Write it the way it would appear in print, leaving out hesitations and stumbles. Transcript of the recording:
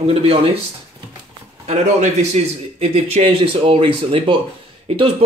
I'm going to be honest. And I don't know if they've changed this at all recently, but it does